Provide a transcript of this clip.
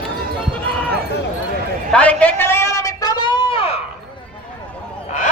సారి కేకలేయాల మిత్రమా.